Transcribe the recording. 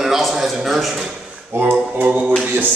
It also has a nursery, or what would be a